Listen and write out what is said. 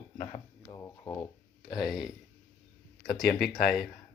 นะครับเราโขลกไอ้ กระเทียมพริกไทย